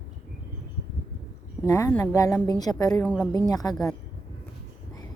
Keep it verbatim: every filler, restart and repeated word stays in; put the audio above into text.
Na, naglalambing siya pero yung lambing niya kagat.